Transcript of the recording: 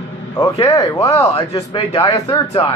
Okay, well, I just may die a third time.